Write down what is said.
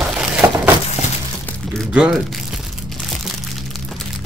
You're good.